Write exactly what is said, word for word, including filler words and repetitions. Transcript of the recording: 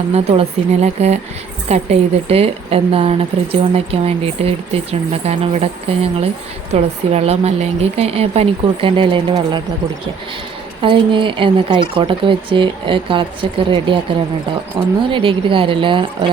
എന്നാൽ തുളസീനിലൊക്കെ കട്ട് ചെയ്തിട്ട് എന്താണ് ഫ്രിഡ്ജ് കൊണ്ടുവയ്ക്കാൻ വേണ്ടിയിട്ട് എടുത്ത് വെച്ചിട്ടുണ്ട്. കാരണം ഇവിടെയൊക്കെ ഞങ്ങൾ തുളസി വെള്ളം അല്ലെങ്കിൽ പനിക്കൂർക്കേന്റെ ഇലേന്റെ വെള്ളം കുടിക്കുക. അത് കഴിഞ്ഞ് എന്താ കൈക്കോട്ടൊക്കെ വെച്ച് കളച്ചൊക്കെ റെഡിയാക്കലാണ് കേട്ടോ. ഒന്നും റെഡിയാക്കിയിട്ട് കാര്യമില്ല.